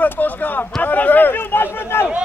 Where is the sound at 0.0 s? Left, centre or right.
Left.